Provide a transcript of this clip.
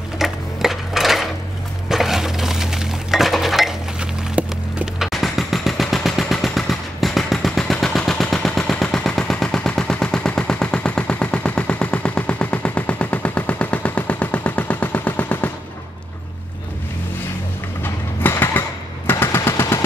(no speech)